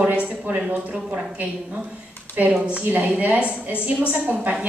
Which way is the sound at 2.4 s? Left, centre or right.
Right.